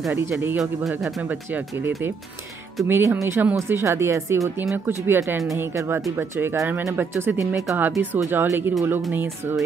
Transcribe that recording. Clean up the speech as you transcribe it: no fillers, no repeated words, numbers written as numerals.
घर ही चली गई क्योंकि घर में बच्चे अकेले थे। तो मेरी हमेशा मोस्टली शादी ऐसी होती है, मैं कुछ भी अटेंड नहीं करवाती बच्चों के कारण। मैंने बच्चों से दिन में कहा भी सो जाओ, लेकिन वो लोग नहीं सोए।